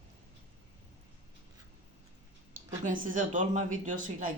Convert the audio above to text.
Bugün size dolma videosuyla